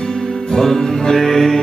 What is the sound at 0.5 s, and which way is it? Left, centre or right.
Music, centre.